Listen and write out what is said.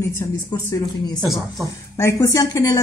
Inizio un discorso e lo finisco. Esatto. Ma è così anche nella